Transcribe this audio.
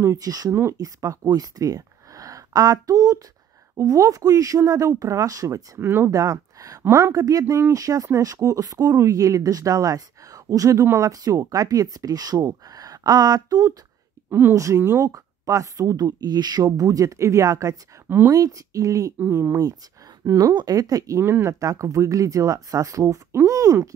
Тишину и спокойствие. А тут Вовку еще надо упрашивать. Ну да. Мамка бедная несчастная скорую еле дождалась. Уже думала, все, капец пришел. А тут муженек посуду еще будет вякать, мыть или не мыть. Ну, это именно так выглядело со слов Нинки.